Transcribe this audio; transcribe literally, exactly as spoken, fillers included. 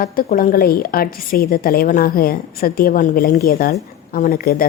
பத்து குலங்களை ஆட்சி செய்த தலைவனாக சத்தியவான் விளங்கியதால் அவனுக்கு.